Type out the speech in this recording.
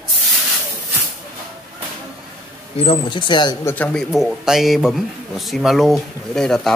Ghi đông của chiếc xe thì cũng được trang bị bộ tay bấm của Shimano. Ở đây là 8